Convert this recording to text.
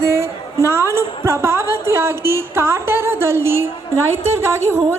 ನಾನು ಪ್ರಭಾವತಿಯಾಗಿ ಕಾಟೇರದಲ್ಲಿ ರೈತರಿಗಾಗಿ.